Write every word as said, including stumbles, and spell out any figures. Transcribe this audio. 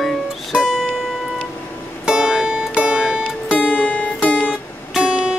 Seven, five, five, four, four, two.